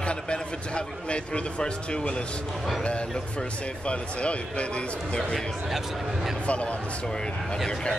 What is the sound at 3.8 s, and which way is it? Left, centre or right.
Speech, left.